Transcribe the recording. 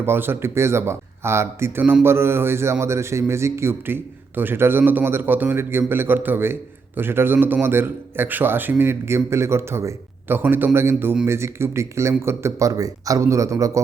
বাউচারটি পেয়ে যাবা। আর তৃতীয় নম্বর হয়েছে আমাদের সেই ম্যাজিক কিউবটি। তো সেটার জন্য তোমাদের কত minute game play করতে হবে? তো সেটার জন্য তোমাদের 180 minute game play করতে হবে, তখনই তোমরা কিন্তু ম্যাজিক কিউবটি ক্লেম করতে পারবে। আর বন্ধুরা, তোমরা